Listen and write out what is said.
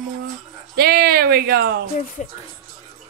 There we go. Perfect.